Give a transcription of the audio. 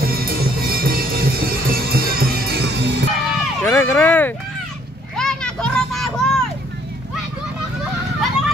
Kere, kere.